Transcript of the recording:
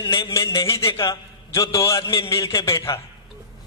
मैं नहीं देखा जो दो आदमी मिल के बैठा।